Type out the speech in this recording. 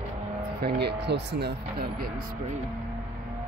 See if I can get close enough without getting sprayed.